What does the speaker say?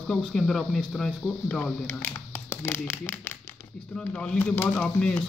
का, उसके अंदर आपने इस तरह इसको डाल देना है। ये देखिए, इस तरह डालने के बाद आपने।